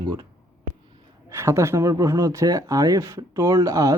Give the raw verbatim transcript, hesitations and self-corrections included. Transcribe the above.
সাতাশ নম্বর প্রশ্ন হচ্ছে, Arif told us.